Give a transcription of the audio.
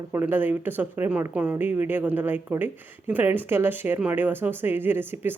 ಮಾಡ್ಕೊಂಡಿಲ್ಲ, ದಯವಿಟ್ಟು ಸಬ್ಸ್ಕ್ರೈಬ್ ಮಾಡ್ಕೊಂಡು ನೋಡಿ. ಈ ವಿಡಿಯೋಗೊಂದು ಲೈಕ್ ಕೊಡಿ, ನಿಮ್ಮ ಫ್ರೆಂಡ್ಸ್ಗೆಲ್ಲ ಶೇರ್ ಮಾಡಿ. ಹೊಸ ಹೊಸ ಈಸಿ ರೆಸಿಪೀಸ್.